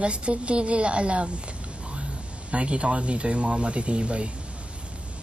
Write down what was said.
Basta hindi nila alam. Nakikita ko dito yung mga matitibay.